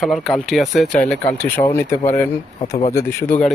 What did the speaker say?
ফেলার কালটি আছে, চাইলে কালটি সহ নিতে পারেন, অথবা যদি শুধু গাড়ি।